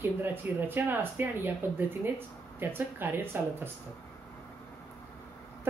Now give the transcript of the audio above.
केंद्राची रचना असते आणि या पद्धतीनेच त्याचं कार्य चालत असतं.